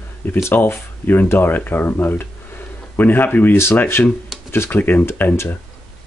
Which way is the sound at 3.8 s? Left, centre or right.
Left.